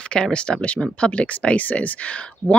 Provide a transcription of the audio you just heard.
Healthcare establishment, public spaces.